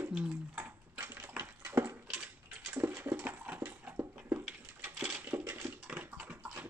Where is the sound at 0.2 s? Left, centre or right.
Right.